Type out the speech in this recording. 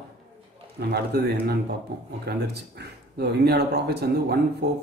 நம்ம அடுத்தது என்னன்னு பார்ப்போம். ஓகே, வந்துருச்சு. ஸோ இன்னையோட ப்ராஃபிட்ஸ் வந்து 14.